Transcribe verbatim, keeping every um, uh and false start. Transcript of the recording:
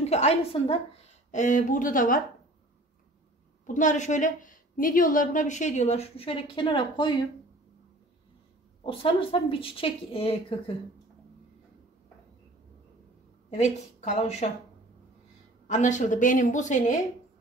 Çünkü aynısından e, burada da var. Bunları şöyle ne diyorlar buna, bir şey diyorlar. Şunu şöyle kenara koyayım. O sanırsam bir çiçek e, kökü. Evet, kalanşo. Anlaşıldı. Benim bu sene.